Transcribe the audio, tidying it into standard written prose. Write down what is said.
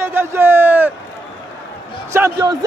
Dégagé. Champions.